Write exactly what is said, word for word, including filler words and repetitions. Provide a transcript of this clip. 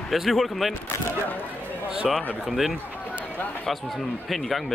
Lad os lige hurtigt komme derind. Så er vi kommet ind. Rasmus er pænt i gang med.